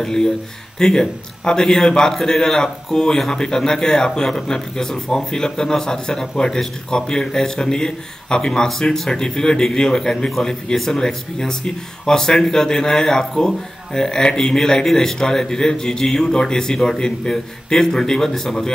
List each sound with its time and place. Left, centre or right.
0.0 s a man's voice: centre